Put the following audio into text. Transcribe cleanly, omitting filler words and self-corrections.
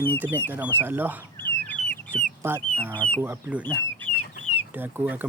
Internet tak ada masalah, cepat aku upload lah. Dan aku akan